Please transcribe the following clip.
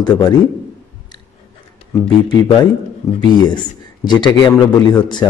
বলতে পারি BP by BS, যেটাকে আমরা বলি হচ্ছে।